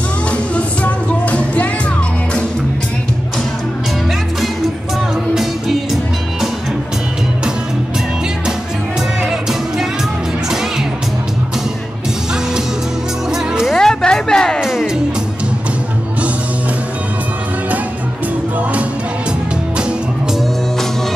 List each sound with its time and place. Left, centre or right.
0.6 s music: left
5.3 s music: centre
9.2 s music: centre
13.7 s a sound: centre
14.6 s music: centre